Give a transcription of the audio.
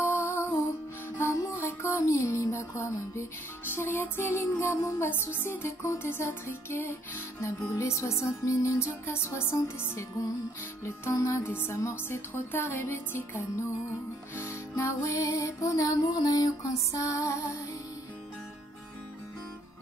Amour ekomi limbakwa mabe. Chéri atieli nga momba souci de compte eza triqué. Na boule 60 minutes nzoka 60 secondes. Le temps na désamorcé trop tard ebeti kano. Nawe pona amour na yo conseil.